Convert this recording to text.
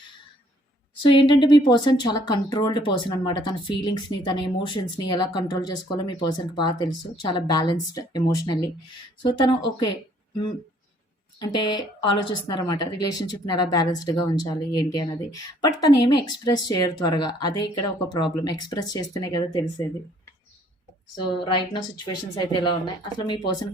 So ఏంటంటే మీ person చాలా controlled person అనమాట. తన ఫీలింగ్స్ని, తన ఎమోషన్స్ని ఎలా కంట్రోల్ చేసుకోవాలో మీ పర్సన్కి బాగా తెలుసు. చాలా balanced emotionally. So తను ఓకే, అంటే ఆలోచిస్తున్నారన్నమాట, రిలేషన్షిప్ని ఎలా బ్యాలెన్స్డ్గా ఉంచాలి ఏంటి అన్నది. బట్ తను ఏమీ ఎక్స్ప్రెస్ చేయరు త్వరగా. అదే ఇక్కడ ఒక ప్రాబ్లం. ఎక్స్ప్రెస్ చేస్తేనే కదా తెలిసేది. So right now situations అయితే ఎలా ఉన్నాయి అసలు మీ పర్సన్?